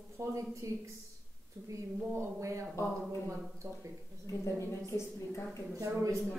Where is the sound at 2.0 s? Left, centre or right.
Right.